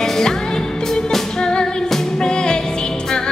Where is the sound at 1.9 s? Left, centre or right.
Centre.